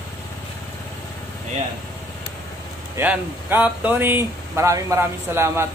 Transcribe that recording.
Ayan. Ayan, Kap Donny, maraming maraming salamat.